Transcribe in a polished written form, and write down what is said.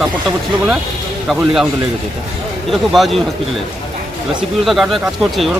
কাপড় টাপড় ছিল বলে কাপড় লেগে আগুনটা লেগে গেছে। এটা খুব বাজে জিনিস হসপিটালে। এবার সিকিউরিটি গার্ডরা কাজ করছে, ওরা।